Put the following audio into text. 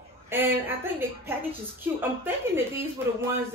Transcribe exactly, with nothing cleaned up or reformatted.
And I think the package is cute. I'm thinking that these were the ones